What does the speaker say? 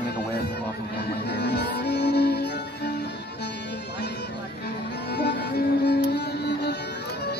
Make a web off of one of my hairs.